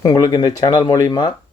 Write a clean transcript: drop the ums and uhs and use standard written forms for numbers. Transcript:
உங்களுக்கு இந்த சேனல் மூலிமா.